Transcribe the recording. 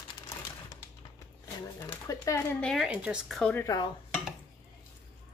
And I'm going to put that in there and just coat it all.